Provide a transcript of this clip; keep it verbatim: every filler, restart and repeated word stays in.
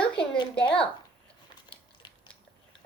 이렇게 있는데요.